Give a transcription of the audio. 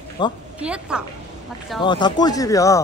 어? 비에타 맞죠? 어, 닭고기집이야.